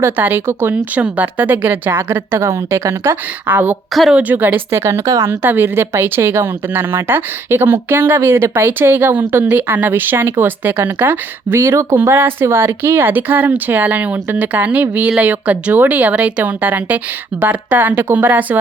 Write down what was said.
తారీఖు కొంచెం భర్త దగ్గర జాగ్రత్తగా ఉంటే కనుక ఆ ఒక్క రోజు గడిస్తే కనుక అంతా వీరిదే పై చేయిగా ఉంటుందన్నమాట. ఇక ముఖ్యంగా వీరిది పై చేయిగా ఉంటుంది అన్న విషయానికి వస్తే కనుక వీరు కుంభరాశి వారికి అధికారం చేయాలని ఉంటుంది. కానీ వీళ్ళ యొక్క జోడి ఎవరైతే ఉంటారంటే భర్త అంటే కుంభరాశి.